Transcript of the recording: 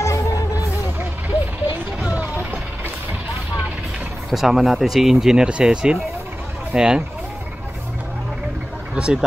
Kasama natin si Engineer Cecil. Ayan. Proceed.